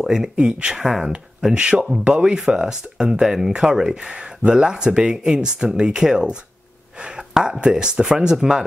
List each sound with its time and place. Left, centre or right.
0.0 s speech: centre
3.3 s speech: centre
7.0 s a sound: centre
7.7 s speech: right